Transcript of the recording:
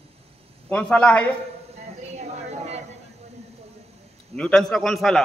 कौन सा ला है ये? न्यूटन का कौन सा ला?